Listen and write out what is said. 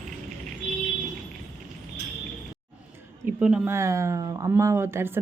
இப்போ நம்ம அம்மாவை தரிசனம்.